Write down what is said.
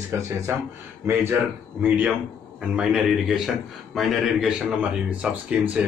Discuss చేసాం. Major, medium and minor irrigation. Minor ఇరిగేషన్లో మరి sub schemes.